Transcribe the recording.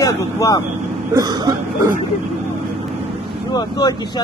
Едут к вам. Все, стойте, сейчас.